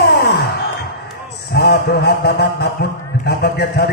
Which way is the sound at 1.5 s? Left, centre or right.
Left.